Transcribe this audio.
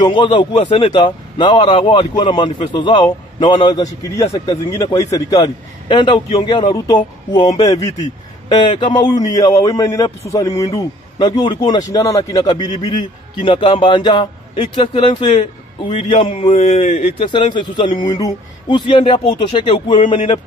Ongoza ukuwa senator, na hao Aragwa walikuwa na manifesto zao na wanaweza shikilia sekta zingine kwa hii serikali. Enda ukiongea na Ruto uwaombee viti. Kama huyu ni wa women rep Susan Mwindu, najua ulikuwa unashindana na kina Kabiribiri, kina Kambanja. His Excellency William, His Excellency Susan Mwindu, usiende hapo utosheke ukuwe women rep.